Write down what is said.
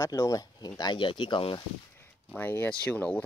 Hết luôn rồi, hiện tại giờ chỉ còn mai siêu nụ.